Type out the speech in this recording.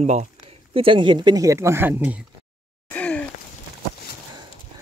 บ่ คือจั่งเห็นเป็นเห็ดว่าหั่นนี่